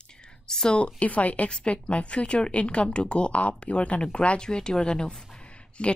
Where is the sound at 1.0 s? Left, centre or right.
Left.